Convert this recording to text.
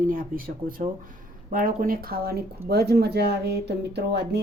આપી શકો છો. બાળકોને ખાવાની ખૂબ જ મજા આવે. તો મિત્રો, આજની